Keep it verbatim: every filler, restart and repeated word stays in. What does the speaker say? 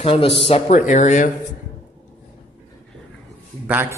Kind of a separate area back.